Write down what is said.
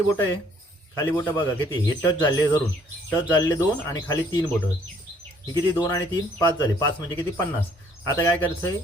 बोटं आहे, खाली बोटं बघा किती, हे टच झाले धरून, टच झालेले 2 आणि खाली 3 बोटं, हे किती 2 आणि 3 5 झाले, 5 म्हणजे किती 50. आता काय करायचं आहे?